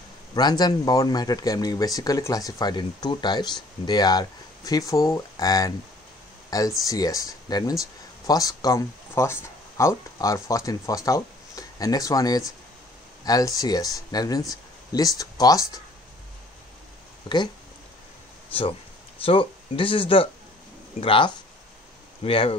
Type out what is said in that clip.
Branch and bound method can be basically classified in two types. They are FIFO and LCS. That means first come first out or first in first out, and next one is LCS, that means least cost. Okay, so this is the graph. We have.